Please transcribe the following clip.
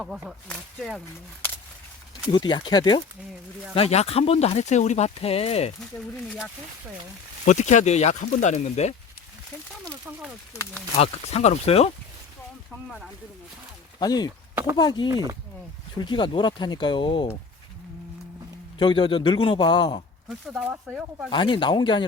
먹어서 약 줘야겠네요. 이것도 약해야 돼요? 네, 우리 약. 나 약 한 번도 안 했어요, 우리 밭에. 그러니까 우리는 약 했어요. 어떻게 해야 돼요? 약 한 번도 안 했는데? 괜찮으면 상관없죠, 뭐. 아, 상관없어요? 좀 병만 안 들으면 상관없어요. 아니, 호박이 네. 줄기가 노랗다니까요. 저기, 저 늙은 호박. 벌써 나왔어요, 호박이? 아니, 나온 게 아니라.